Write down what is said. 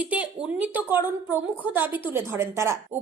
উন্নীতকরণ প্রমুখ দাবি তুলে ধরেন তারা।